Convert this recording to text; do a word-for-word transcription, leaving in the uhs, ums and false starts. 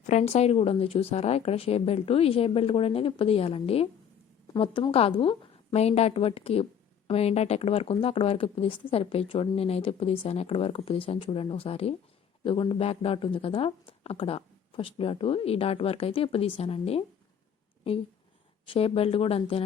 Front side కూడా ఉంది చూసారా, ఇక్కడ షేప్ బెల్ట్. ఈ షేప్ బెల్ట్ కూడా అనేది ఇప్పదీయాలండి, మొత్తం కాదు, మెయిన్ డాట్ వాటికి మెయిన్ డాట్ ఎక్కడి వరకు ఉందో అక్కడ వరకు ఇప్పదీస్తే సరిపోయింది. చూడండి, నేనైతే ఇప్పదీసాను, ఎక్కడి వరకు ఇప్పదీసాను చూడండి ఒకసారి. ఇదిగోండి బ్యాక్ డాట్ ఉంది కదా, అక్కడ ఫస్ట్ డాటు, ఈ డాట్ వరకు అయితే ఇప్పదీసానండి. ఈ షేప్ బెల్ట్ కూడా అంతేనండి.